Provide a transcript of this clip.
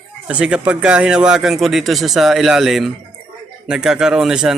Kasi kapag ka hinawakan ko dito sa ilalim, nagkakaroon na siya.